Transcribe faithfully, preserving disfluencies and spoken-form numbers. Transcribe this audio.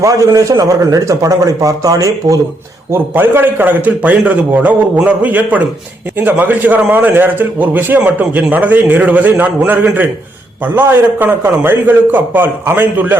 சிவாஜி கணேசன் அவர்கள் நடித்த படங்களை பார்த்தாலே போதும், ஒரு பல்கலைக்கழகத்தில் பயின்றது போல ஒரு உணர்வு ஏற்படும். இந்த மகிழ்ச்சிகரமான நேரத்தில் ஒரு விஷயம் மட்டும் என் மனதை நெருடுவதை நான் உணர்கின்றேன். பல்லாயிரக்கணக்கான மைல்களுக்கு அப்பால் அமைந்துள்ள.